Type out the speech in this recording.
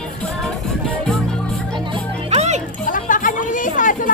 Ay! Palakpakan niyo, Lisa!